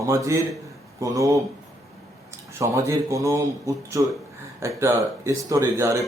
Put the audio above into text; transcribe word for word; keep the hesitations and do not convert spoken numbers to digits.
সমাজের কোনো সমাজের কোনো উচ্চ একটা স্তরে যার।